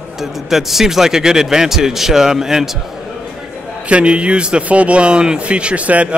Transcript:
That seems like a good advantage. And can you use the full-blown feature set